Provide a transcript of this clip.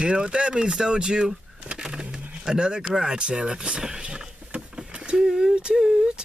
You know what that means, don't you? Another garage sale episode.